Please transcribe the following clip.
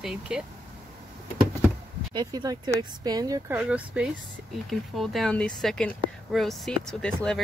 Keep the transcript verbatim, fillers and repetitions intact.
Aid kit. If you'd like to expand your cargo space, you can fold down these second row seats with this lever.